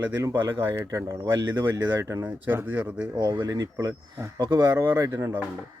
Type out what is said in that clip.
പലതിലും പല കായായിട്ട് ഉണ്ടാവുന്നത്. വലുത് വലുതായിട്ടാണ്, ചെറുത് ചെറുത്, ഓവല്, നിപ്പിള് ഒക്കെ വേറെ വേറെ ആയിട്ട് തന്നെ ഉണ്ടാവുന്നുണ്ട്.